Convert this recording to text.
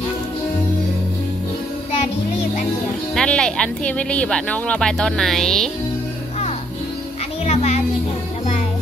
แต่อันนี้รีบอันเดียว นั่นแหละอันที่ไม่รีบอะน้องระบายตอนไหน ก็ อันนี้ระบายอันที่หนึ่งระบาย